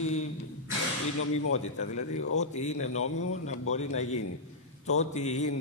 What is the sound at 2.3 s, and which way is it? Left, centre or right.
Speech, left.